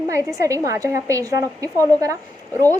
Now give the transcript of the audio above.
माहितीसाठी माझ्या ह्या पेजला नक्की फॉलो करा. रोज.